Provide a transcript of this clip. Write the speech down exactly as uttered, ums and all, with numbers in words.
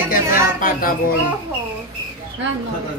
Qué fea pata, vos. Ah, no.